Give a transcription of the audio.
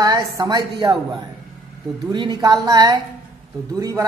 है, समय दिया हुआ है, तो दूरी निकालना है। तो दूरी।